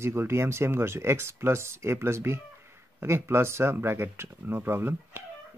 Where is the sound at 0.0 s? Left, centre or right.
Right.